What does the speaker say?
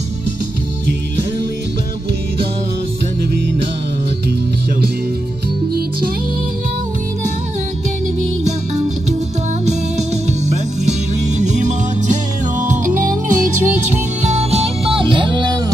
ဒီလမ်းလေးပန်းပွေသာစံနဘီနာတူလျှောက်လေ ညီချမ်းရင်လဝေသာကန်တပီရောက်အောင်အတူသွားမယ် ပန်းခီရီမြေမှာကျဲတော့ အနမ်းတွေချွေချွေမှာပဲပေါ့ လမ်းလမ်း။